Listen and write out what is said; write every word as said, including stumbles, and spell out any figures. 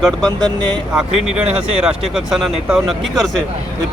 ગઠબંધનને આખરી નિર્ણય હશે એ રાષ્ટ્રીય કક્ષાના નેતાઓ નક્કી કરશે. એ.